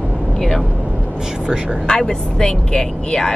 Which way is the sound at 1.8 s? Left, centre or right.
Centre.